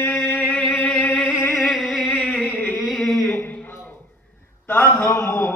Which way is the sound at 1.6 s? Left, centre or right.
Centre.